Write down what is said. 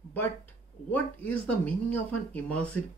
But what is the meaning of an immersive